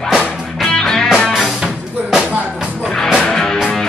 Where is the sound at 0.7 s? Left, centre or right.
Centre.